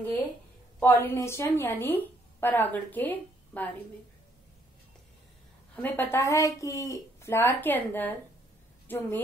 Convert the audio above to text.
Pollination यानी परागण के बारे में। हमें पता है कि फ्लावर के अंदर जो